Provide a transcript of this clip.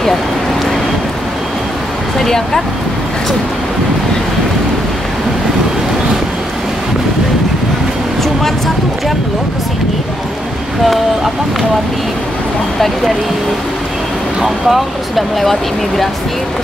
Ya. Bisa diangkat. Cuman 1 jam loh ke sini, ke apa, melewati tadi dari Hong Kong, terus sudah melewati imigrasi, terus.